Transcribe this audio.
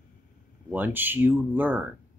Once you learn